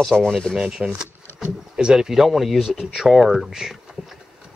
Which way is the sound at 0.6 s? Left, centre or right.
Centre.